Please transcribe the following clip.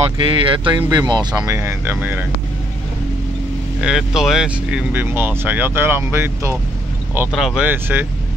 Aquí, esto es Inbimosa, mi gente, miren. Esto es Inbimosa. Ya ustedes lo han visto otras veces.